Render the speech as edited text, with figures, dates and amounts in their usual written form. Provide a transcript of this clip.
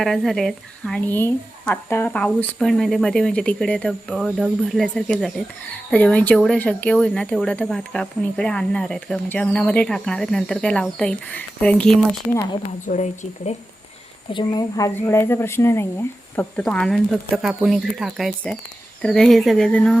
12 झाले आहेत आणि आत्ता पाऊस पण मध्ये मध्ये म्हणजे तिकडे आता ढग भरल्यासारखे झालेत. त्याच्यामुळे जेवढं शक्य होईल ना तेवढं आता भात कापून इकडे आणणार आहेत का, म्हणजे अंगणामध्ये टाकणार आहेत, नंतर काय लावता येईल, कारण की ही मशीन आहे भात जोडायची इकडे, त्याच्यामुळे भात जोडायचा प्रश्न नाही आहे, फक्त तो आणून फक्त कापून इकडे टाकायचा आहे. तर आता हे सगळेजण.